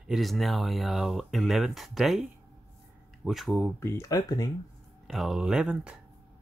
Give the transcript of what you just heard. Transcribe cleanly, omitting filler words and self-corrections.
It is now our 11th day, which will be opening our 11th.